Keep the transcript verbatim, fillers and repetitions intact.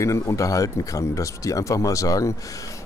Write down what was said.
Unterhalten kann, dass die einfach mal sagen,